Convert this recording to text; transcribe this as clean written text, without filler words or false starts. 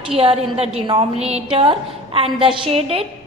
Here in the denominator, and the shaded